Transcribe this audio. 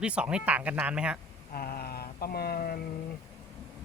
ที่สองนี่ต่างกันนานไหมฮะ ประมาณ